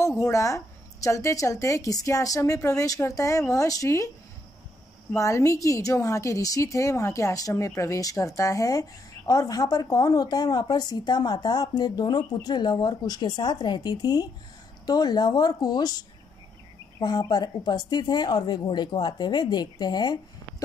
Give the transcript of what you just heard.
घोड़ा चलते चलते किसके आश्रम में प्रवेश करता है? वह श्री वाल्मीकि जो वहाँ के ऋषि थे वहाँ के आश्रम में प्रवेश करता है। और वहाँ पर कौन होता है? वहाँ पर सीता माता अपने दोनों पुत्र लव और कुश के साथ रहती थी। तो लव और कुश वहाँ पर उपस्थित हैं और वे घोड़े को आते हुए देखते हैं।